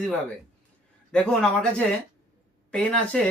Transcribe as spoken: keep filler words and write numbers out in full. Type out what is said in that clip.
ভাবে। দেখুন, আমার কাছে পেন আছে।